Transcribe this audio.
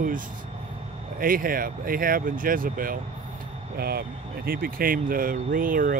Ahab and Jezebel, and he became the ruler.